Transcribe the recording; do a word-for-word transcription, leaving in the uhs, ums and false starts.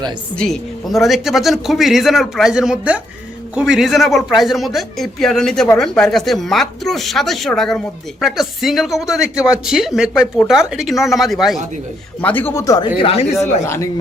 Price. জি বন্ধুরা, দেখতে পাচ্ছেন, খুবই রিজনেবল প্রাইসের মধ্যে, খুবই রিজনেবল প্রাইসের মধ্যে এই পেয়ারটা নিতে পারবেন বাইরের কাছ থেকে মাত্র সাতাশশো টাকার মধ্যে। আমরা একটা সিঙ্গেল কবুতর দেখতে পাচ্ছি, মেকপাই পোটার। এটা কি নর না মাদি ভাই? মাদি ভাই। মাদি কবুতর। এটা কি রানিং ভাই? রানিং।